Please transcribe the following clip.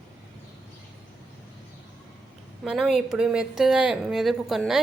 మనం ఇప్పుడు మెత్తగా మెదుపుకున్న.